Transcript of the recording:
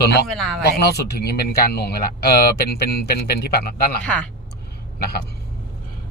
ส่วนบล็อก ตั้งเวลาไว้ บล็อกนอกสุดถึงจะเป็นการหน่วงเวลา เออเป็นที่ปัดด้านหลัง ค่ะ นะครับ